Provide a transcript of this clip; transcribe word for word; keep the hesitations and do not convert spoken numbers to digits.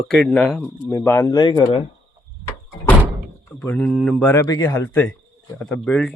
Bucket ना मी बांधलंय खरं, पण बऱ्यापैकी हलतंय. आता बेल्ट.